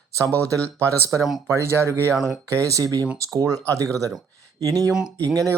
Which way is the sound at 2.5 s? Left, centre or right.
Right.